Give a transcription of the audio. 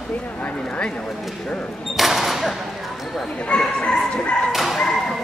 I mean, I know it for sure. I got hit with a mistake.